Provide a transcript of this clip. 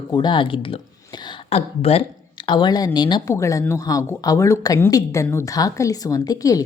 ಕೂಡ ಆಗಿದ್ಲು. ಅಕ್ಬರ್ ಅವಳ ನೆನಪುಗಳನ್ನು ಹಾಗೂ ಅವಳು ಕಂಡಿದ್ದನ್ನು ದಾಖಲಿಸುವಂತೆ ಕೇಳಿ.